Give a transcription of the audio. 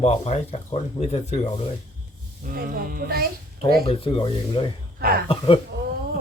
บอกไผจักคนมีแต่ซื้อเอาเลย ไปบอกผู้ใด โทรไปซื้อเอาเองเลย ค่ะ โอ้